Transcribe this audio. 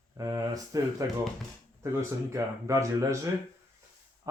Styl tego rysownika bardziej leży.